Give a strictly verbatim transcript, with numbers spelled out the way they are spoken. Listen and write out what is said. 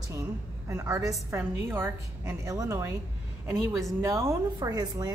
An artist from New York and Illinois, and he was known for his land.